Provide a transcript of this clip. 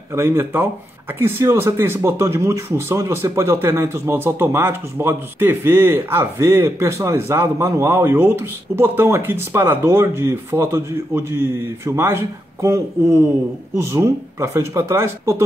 Ela é em metal. Aqui em cima você tem esse botão de multifunção, onde você pode alternar entre os modos automáticos, modos TV, AV, personalizado, manual e outros. O botão aqui disparador de foto ou de filmagem com o zoom para frente e para trás. Botão